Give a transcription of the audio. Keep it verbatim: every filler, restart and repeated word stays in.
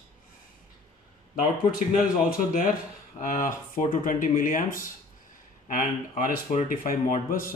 The output signal is also there, uh, four to twenty milliamps and R S four eighty-five Modbus.